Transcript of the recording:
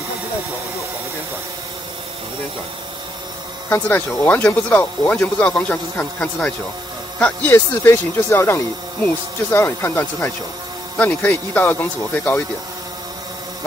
看姿态球，我就往那边转，往这边转。看姿态球，我完全不知道方向，就是看姿态球。它夜视飞行就是要让你判断姿态球。那你可以1到2公尺，我飞高一点。